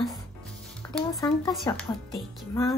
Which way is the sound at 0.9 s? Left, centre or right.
Centre.